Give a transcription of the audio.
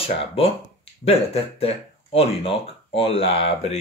Hasábba beletette Alinak a.